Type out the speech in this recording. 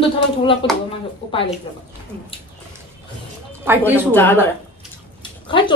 ꯊꯕꯛ ꯊꯣꯛꯂꯛꯄꯗꯨꯒ ꯃꯥꯁꯨ ꯎꯄꯥꯏ ꯂꯩꯇ꯭ꯔꯕ꯫ ꯄꯥꯔꯇꯤ ꯁꯨꯔꯕ꯫ ꯈꯔ.